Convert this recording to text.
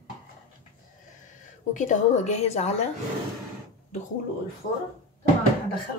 وكده هو جاهز على دخوله الفرن. طبعا هدخله.